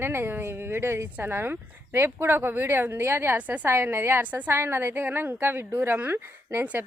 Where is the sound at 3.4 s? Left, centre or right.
Right.